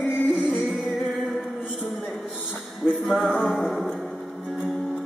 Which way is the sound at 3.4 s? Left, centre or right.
Centre.